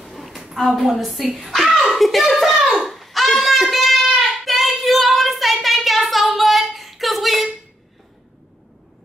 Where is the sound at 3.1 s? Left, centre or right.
Centre.